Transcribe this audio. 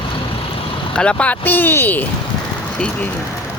Kalapati! Sige.